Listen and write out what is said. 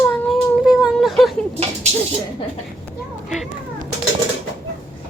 วางเลยไปวางนู่น